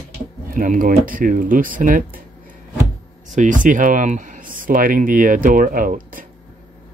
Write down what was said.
And I'm going to loosen it. So you see how I'm sliding the door out.